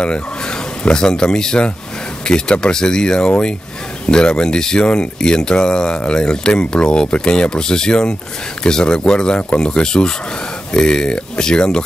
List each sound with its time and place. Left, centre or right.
0.8 s speech: centre